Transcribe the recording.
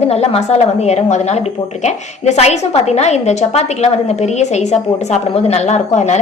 நல்லா மசாலா வந்து இறங்கும், அதனால இப்படி போட்டிருக்கேன். இந்த சைஸும் பார்த்தீங்கன்னா இந்த சப்பாத்திக்கெல்லாம் வந்து இந்த பெரிய சைஸாக போட்டு சாப்பிடும்போது நல்லா இருக்கும். அதனால.